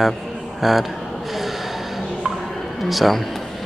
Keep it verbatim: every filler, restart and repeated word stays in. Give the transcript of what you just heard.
Have had. So.